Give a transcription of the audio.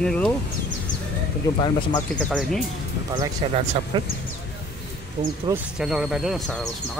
Ini dulu perjumpaan bersama kita kali ini. Jangan lupa like, share, dan subscribe. Dukung terus channel Lebanon yang selalu semangat.